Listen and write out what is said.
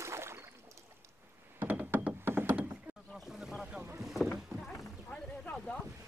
To na stronę parafialną. Tak, RODO.